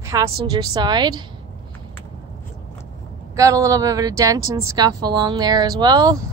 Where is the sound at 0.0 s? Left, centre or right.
Centre.